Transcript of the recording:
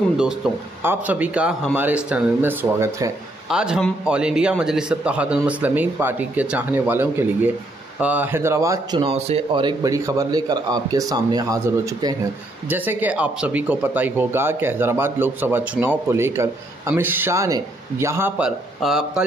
दोस्तों, आप सभी का हमारे इस चैनल में स्वागत है। आज हम ऑल इंडिया मजलिस इत्तेहादुल मुस्लिमीन पार्टी के चाहने वालों के लिए हैदराबाद चुनाव से और एक बड़ी खबर लेकर आपके सामने हाजिर हो चुके हैं। जैसे कि आप सभी को पता ही होगा कि हैदराबाद लोकसभा चुनाव को लेकर अमित शाह ने यहाँ पर कल।